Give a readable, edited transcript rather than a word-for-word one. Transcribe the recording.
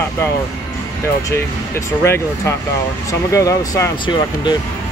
Top Dollar LG. It's a regular Top Dollar. So I'm gonna go to the other side and see what I can do.